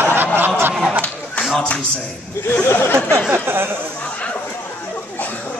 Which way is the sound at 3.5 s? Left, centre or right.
Right.